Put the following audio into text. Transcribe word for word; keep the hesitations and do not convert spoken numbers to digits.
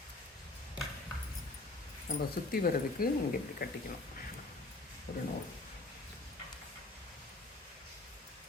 நம்ம சுற்றி வர்றதுக்கு இங்கே இப்படி கட்டிக்கணும் ஒரு நூல்.